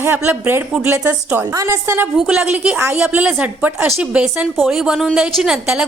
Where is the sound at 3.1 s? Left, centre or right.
Right.